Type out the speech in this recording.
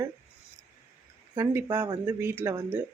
கண்டிப்பாக வந்து வீட்டில் வந்து.